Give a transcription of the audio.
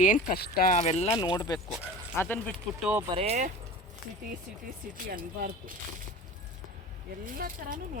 ಏನು ಕಷ್ಟ ಅವೆಲ್ಲ ನೋಡಬೇಕು. ಅದನ್ನು ಬಿಟ್ಬಿಟ್ಟು ಬರೇ city city city ಅನ್ಬಾರ್ದು. ಎಲ್ಲ ಥರನೂ.